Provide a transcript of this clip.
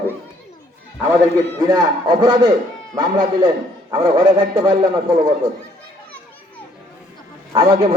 আমাদেরকে বিনা অপরাধে মামলা দিলেন, আমরা ঘরে থাকতে পারলাম না 16 বছর। আমাকে।